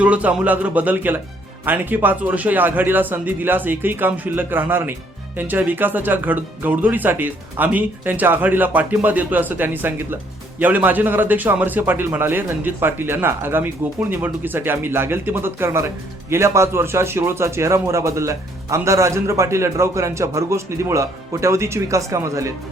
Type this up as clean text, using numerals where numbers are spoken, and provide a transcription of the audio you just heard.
शिरोळचा आमूलाग्र बदल केलाय. आणखी 5 वर्ष या आघाडीला संधी दिल्यास एकही काम शिल्लक राहणार नाही. त्यांच्या विकासाच्या घौडदौडीसाठीच आम्ही त्यांच्या आघाडीला पाठिंबा देतोय, असं त्यांनी सांगितलं. यावेळी माजी नगराध्यक्ष अमरसिंह पाटील म्हणाले, रणजित पाटील यांना आगामी गोकुळ निवडणुकीसाठी आम्ही लागेल ती मदत करणार आहे. गेल्या 5 वर्षात शिरोळचा चेहरा मोहरा बदललाय. आमदार राजेंद्र पाटील यड्रावकर यांच्या भरघोस निधीमुळे कोट्यावधीची विकास कामं झाली.